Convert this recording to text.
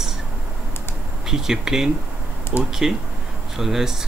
Pick a plane. Okay, so let's